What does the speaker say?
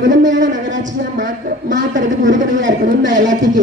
முதன்மையான நகராட்சியா மாத்துறதுக்கு உறுதுணையா இருக்கணும்னு நான் எல்லாத்தையும்.